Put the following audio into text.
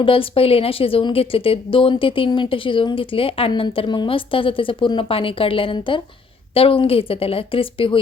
Noodles पहिले ना शिजवून घेतले, ते 2 ते 3 मिनटं शिजवून घेतले आणि नंतर मग मस्त असं त्याचं पूर्ण पाणी काढल्यानंतर तळून घ्यायचं त्याला, क्रिस्पी होईल.